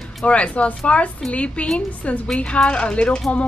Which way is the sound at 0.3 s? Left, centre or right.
Left.